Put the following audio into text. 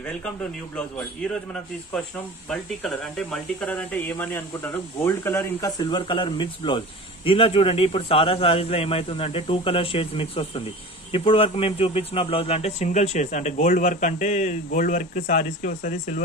Welcome to New Blouse World. ఈ రోజు మనం తీసుకొచ్చినాం మల్టీ కలర్. అంటే మల్టీ కలర్ అంటే ఏమని అనుకుంటారు, గోల్డ్ కలర్ ఇంకా silver colour mix blouse. దీనిలో చూడండి, ఇప్పుడు సాదా సారీస్ లో ఏమైతుందంటే two colour shades mix వస్తుంది. ఇప్పుడు వరకు మేము చూపించిన బ్లౌజ్ అంటే సింగిల్ షేడ్స్, అంటే గోల్డ్ వర్క్ అంటే గోల్డ్ వర్క్ సారీస్ కి వస్తుంది, సిల్వర్.